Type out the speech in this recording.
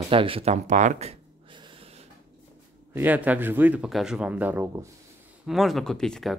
Также там парк. Я также выйду, покажу вам дорогу. Можно купить как